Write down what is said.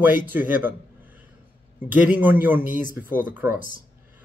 Way to heaven, getting on your knees before the cross.